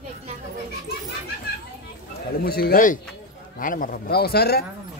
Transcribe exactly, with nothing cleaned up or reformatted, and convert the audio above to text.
కళ్ళు మూసిగా. నానే మర్రమ్మ. రా ఒకసారి రా.